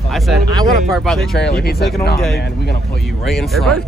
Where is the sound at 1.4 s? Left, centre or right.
Left.